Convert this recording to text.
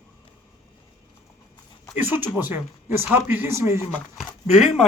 이 수치 보세요. 사업 비즈니스 매니지만 매일.